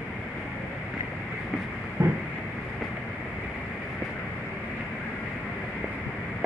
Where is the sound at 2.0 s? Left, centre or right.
Right.